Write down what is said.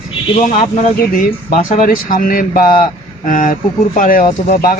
এবং আপনারা যদি বাসাবাড়ির সামনে বা পুকুর পাড়ে অথবা বাগান।